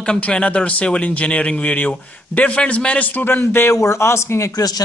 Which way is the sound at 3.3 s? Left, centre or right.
Left.